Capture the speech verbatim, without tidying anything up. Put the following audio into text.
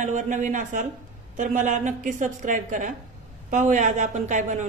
चॅनलवर नवीन असाल तर मला नक्की सबस्क्राईब करा. पाहूया आज आपण काय बनवणार.